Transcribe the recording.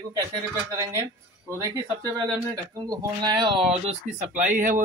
को कैसे रिपेयर करेंगे। तो देखिए, सबसे पहले हमने ढक्कन को खोलना है और जो इसकी सप्लाई है वो।